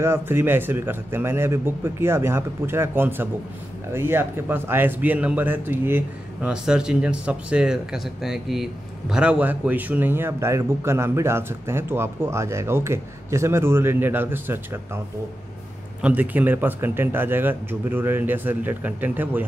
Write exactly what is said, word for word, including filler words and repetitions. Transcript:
Free में ऐसे भी कर सकते हैं। मैंने अभी बुक पे किया, अब यहाँ पे पूछ रहा है कौन सा बुक। अगर ये आपके पास I S B N number है तो ये सर्च इंजन सबसे कह सकते हैं कि भरा हुआ है, कोई इशू नहीं है। आप डायरेक्ट बुक का नाम भी डाल सकते हैं तो आपको आ जाएगा। ओके, जैसे मैं रूरल इंडिया डाल के सर्च करता हूँ तो अब देखिए मेरे पास कंटेंट आ जाएगा, जो भी रूरल इंडिया से रिलेटेड कंटेंट है वो।